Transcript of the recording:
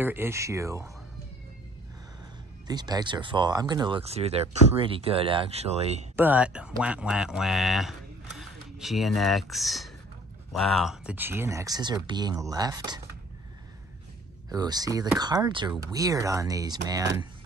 Issue. These pegs are full. I'm gonna look through there pretty good, actually. But, wah, wah, wah. GNX. Wow, the GNXs are being left? Oh, see, the cards are weird on these, man.